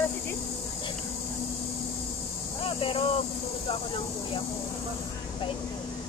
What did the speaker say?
Ah, pero gusto-gusto ako ng kuya ko. Bait ko.